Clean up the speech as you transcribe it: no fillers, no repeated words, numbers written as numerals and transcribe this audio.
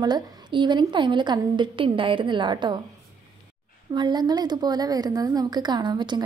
നമ്മൾ ഈവനിങ് ടൈമിൽ കണ്ടിട്ടുണ്ടായിരുന്നില്ല കേട്ടോ. വള്ളങ്ങൾ ഇതുപോലെ വരുന്നത് നമുക്ക് കാണാൻ പറ്റും.